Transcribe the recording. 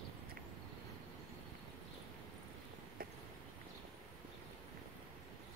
(no speech)